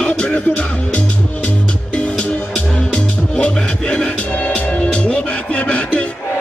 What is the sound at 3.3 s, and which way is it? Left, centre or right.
Music, centre.